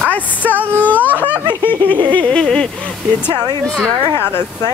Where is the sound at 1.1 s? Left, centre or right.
Right.